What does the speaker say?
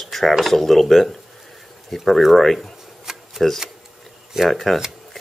Travis a little bit. He's probably right, because yeah, it kind of